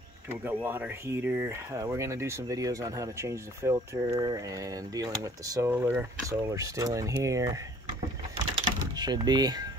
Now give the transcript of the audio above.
We've got water heater. We're gonna do some videos on how to change the filter and dealing with the solar. Solar's still in here. Should be.